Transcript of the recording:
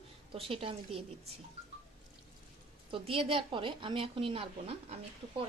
তো সেটা আমি দিয়ে দিচ্ছি। তো দিয়ে দেওয়ার পরে আমি এখনই নাড়বো না, আমি একটু পরে।